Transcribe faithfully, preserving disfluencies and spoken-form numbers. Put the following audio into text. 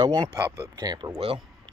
I want a pop-up camper. Well,